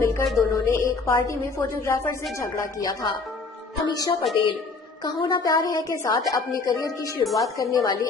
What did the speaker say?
मिलकर दोनों ने एक पार्टी में फोटोग्राफर से झगड़ा किया था। अमीषा पटेल। कहो ना प्यार है के साथ अपने करियर की शुरुआत करने वाली।